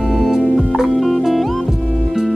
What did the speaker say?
(no speech)